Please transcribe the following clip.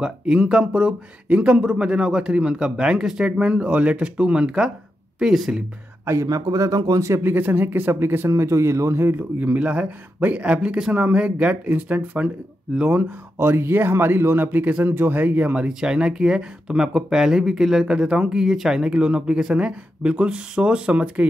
Income proof. Income proof में देना होगा 3 मंथ का बैंक स्टेटमेंट और लेटेस्ट 2 मंथ का पे स्लिप। आइए मैं आपको बताता हूँ कौन सी एप्लीकेशन है, किस एप्लीकेशन में जो ये लोन है ये मिला है। भाई एप्लीकेशन नाम है get instant fund loan और ये हमारी लोन एप्लीकेशन जो है ये हमारी चाइना की है। तो मैं आपको पहले भी क्लियर कर देता हूँ कि ये चाइना की लोन एप्लीकेशन है, बिल्कुल सोच समझ के।